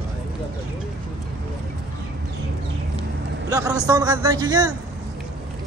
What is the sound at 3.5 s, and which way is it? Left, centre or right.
A man's voice, centre.